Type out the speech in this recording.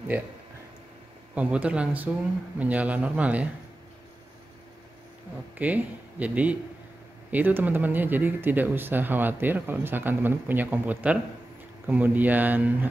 Ya, komputer langsung menyala normal ya. Oke, jadi itu teman-teman ya. Jadi tidak usah khawatir kalau misalkan teman-teman punya komputer kemudian